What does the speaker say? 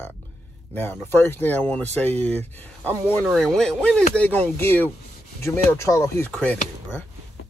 Now, the first thing I want to say is, I'm wondering when is they going to give Jermell Charlo his credit, bruh?